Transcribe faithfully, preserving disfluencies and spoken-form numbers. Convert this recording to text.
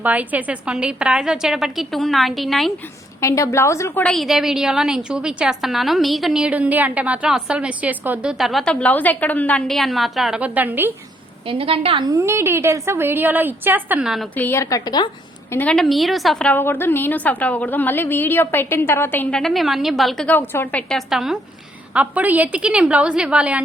By చేసేసుకోండి. Price వచ్చేటప్పటికి two ninety nine. And బ్లౌజులు కూడా ఇదే వీడియోలో నేను చూపించేస్తున్నాను. మీకు నీడ్ ఉంది అంటే మాత్రం అస్సలు మిస్ చేసుకోవద్దు. తర్వాత బ్లౌజ్ ఎక్కడ ఉందండి అని మాత్రం అడగొద్దండి, ఎందుకంటే అన్ని డీటెయిల్స్ వీడియోలో ఇచ్చేస్తున్నాను క్లియర్ కట్గా. ఎందుకంటే మీరు సఫర్ అవ్వకూడదు, నేను సఫర్ అవ్వకూడదు. మళ్ళీ వీడియో పెట్టిన తర్వాత ఏంటంటే మేము అన్ని బల్క్గా ఒక చోట పెట్టేస్తాము, అప్పుడు ఎతికి నేను బ్లౌజులు ఇవ్వాలి.